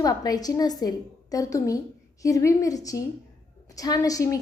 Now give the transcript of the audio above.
वापरायची नसेल तर तुम्ही हिरवी मिरची छान अशी.